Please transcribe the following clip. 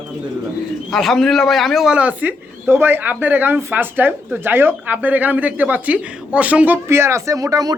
আলহামদুলিল্লাহ। আলহামদুলিল্লাহ ভাই, আমিও ভালো আছি। তো ভাই, আপনার এখানে আমি ফার্স্ট টাইম। তো যাই হোক, আপনার এখানে আমি দেখতে পাচ্ছি অসংখ্য পেয়ার আছে মোটামুটি।